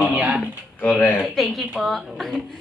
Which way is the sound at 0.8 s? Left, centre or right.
Left.